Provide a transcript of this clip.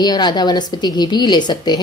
और आधा वनस्पति घी भी ले सकते हैं।